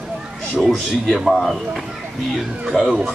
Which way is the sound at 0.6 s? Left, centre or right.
Centre.